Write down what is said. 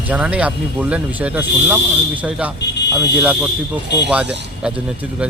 জানা নেই, আপনি বললেন, বিষয়টা শুনলাম। আমি বিষয়টা জেলা কর্তৃপক্ষ বা রাজ্য নেতৃত্বের কাছে।